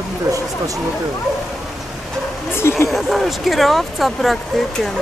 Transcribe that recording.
Też się skoczy do tyłu. Nie, to już kierowca praktykiem.